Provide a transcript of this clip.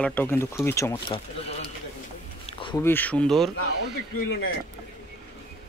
কালারটাও কিন্তু খুবই চমৎকার, খুবই সুন্দর।